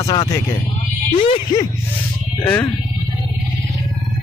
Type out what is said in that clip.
থেকে।